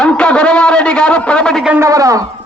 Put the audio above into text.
అంక గురవారెడ్డి గారు, పడమటి గంగవరం.